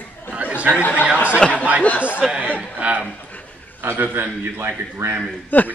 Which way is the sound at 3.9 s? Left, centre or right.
Right.